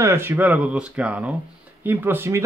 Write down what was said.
Nell'arcipelago toscano, in prossimità.